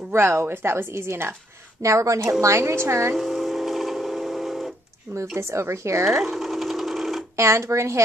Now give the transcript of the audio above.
Row, if that was easy enough. Now we're going to hit line return, move this over here, and we're going to